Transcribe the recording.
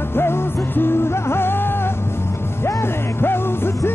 Closer to the heart, yeah, they're closer to.